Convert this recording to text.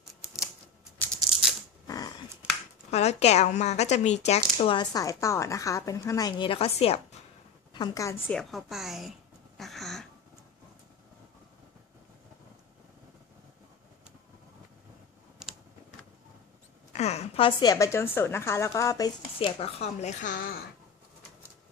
พอเราแกะออกมาก็จะมีแจ็คตัวสายต่อนะคะ เป็นข้างในอย่างนี้แล้วก็เสียบ ทำการเสียบเข้าไป นะคะ พอเสียบไปจนสุดนะคะ แล้วก็ไปเสียบกับคอมเลยค่ะ